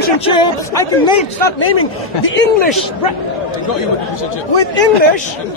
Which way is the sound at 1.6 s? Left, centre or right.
Centre.